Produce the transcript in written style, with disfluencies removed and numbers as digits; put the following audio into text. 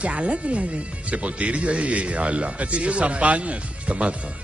Κι άλλα δηλαδή. Σε ποτήρια ή άλλα; Εσύ σε σαμπάνιες. Σταμάτα.